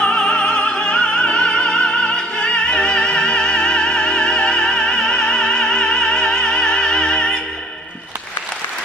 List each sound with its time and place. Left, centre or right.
0.0 s music: centre